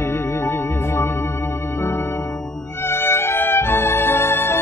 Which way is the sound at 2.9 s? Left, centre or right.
Left.